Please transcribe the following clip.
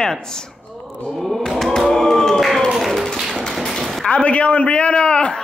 Abigail and Brianna.